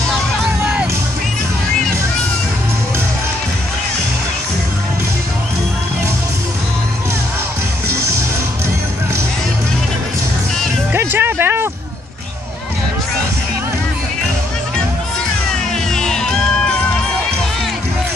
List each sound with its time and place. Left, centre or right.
11.0 s music: right
15.9 s music: centre